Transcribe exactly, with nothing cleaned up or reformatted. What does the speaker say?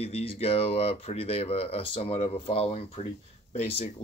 These go uh, pretty, they have a, a somewhat of a following, pretty basic.